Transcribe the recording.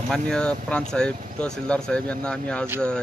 मान्य प्रांत साहेब, तहसीलदार साहेब यांना आम्ही आज